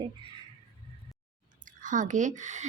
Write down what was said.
ಹಾಗೆ.